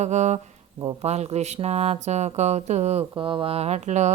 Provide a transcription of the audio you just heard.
ग. गोपाल कृष्णाचं कौतुक वाटलं.